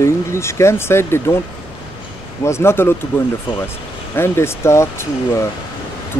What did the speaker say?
The English came, said they don't, was not allowed to go in the forest, and they start to